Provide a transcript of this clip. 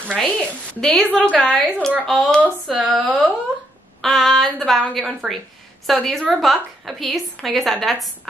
Right? These little guys were also on the buy one, get one free. So these were $1 a piece. Like I said, that's